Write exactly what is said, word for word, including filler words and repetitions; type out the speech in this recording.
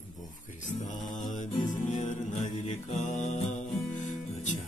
Любовь Христа безмерно велика.